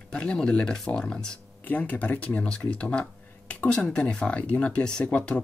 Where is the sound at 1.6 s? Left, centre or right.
Left.